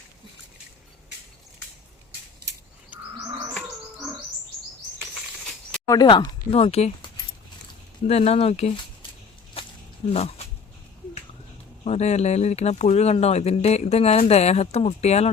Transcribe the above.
ഓടിവാ, ഇത് നോക്കി, ഇതെന്നാ നോക്കി, ഉണ്ടോ? ഒരേ ഇലയിലിരിക്കണ പുഴു കണ്ടോ? ഇതെങ്ങാനും ദേഹത്ത് മുട്ടിയാലുണ്ടോ?